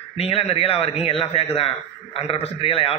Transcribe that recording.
நீங்களாம் என்ன ரியலாக இருக்கீங்க, எல்லாம் ஃபேக்கு தான். 100% ரியலாக யாரும்.